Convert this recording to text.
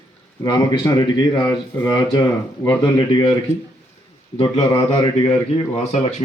రామకృష్ణారెడ్డికి, రాజవర్ధన్ రెడ్డి గారికి, దొడ్ల రాధారెడ్డి గారికి, వాసలక్ష్మి.